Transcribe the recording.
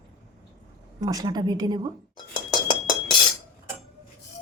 মশলাটা বেটে নেব।